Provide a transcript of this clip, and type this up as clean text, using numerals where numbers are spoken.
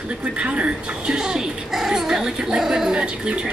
Liquid powder. Just shake. This delicate liquid magically.